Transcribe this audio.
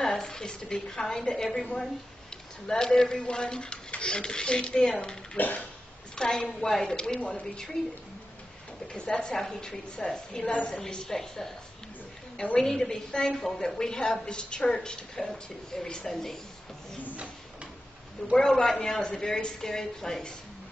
Us is to be kind to everyone, to love everyone, and to treat them with the same way that we want to be treated. Because that's how he treats us. He loves and respects us. And we need to be thankful that we have this church to come to every Sunday. The world right now is a very scary place.